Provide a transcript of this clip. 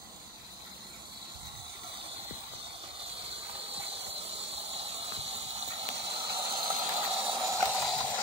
(no speech)